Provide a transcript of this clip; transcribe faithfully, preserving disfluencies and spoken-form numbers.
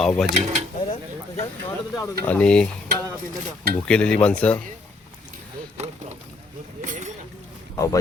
पावभाजी आणि भुकेलेली माणसं. पावभाजी.